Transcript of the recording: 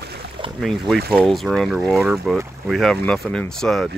That means weep holes are underwater, but we have nothing inside